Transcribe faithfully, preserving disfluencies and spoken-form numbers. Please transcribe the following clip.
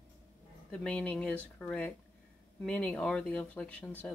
The meaning is correct. Many are the afflictions of